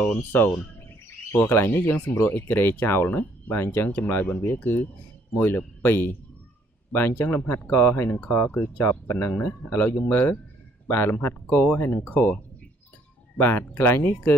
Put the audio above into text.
0 0 ព្រោះកន្លែងនេះយើងសម្រួល x ការ៉េចោលណា។ បាទ អញ្ចឹងចម្លើយរបស់វាគឺ1លើ2។ បាទ អញ្ចឹងលំហាត់កហើយនិងខគឺចប់ប៉ុណ្ណឹងណា។ ឥឡូវយើងមើល បាទ លំហាត់គហើយនិងខ។ បាទ កន្លែងនេះគឺ